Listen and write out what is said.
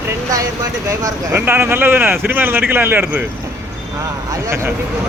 ரெண்டாயிரம் பயமா இருக்கு. ரெண்டான நல்லதுண்ணே, சினிமாவில் நடிக்கலாம் இல்லையா அடுத்து? அதுதான் ஷூட்டிங்.